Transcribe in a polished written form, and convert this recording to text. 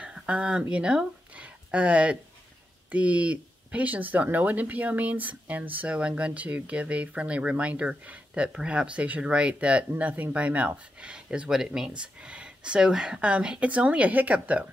The patients don't know what NPO means, and so I'm going to give a friendly reminder that perhaps they should write that nothing by mouth is what it means. So it's only a hiccup, though.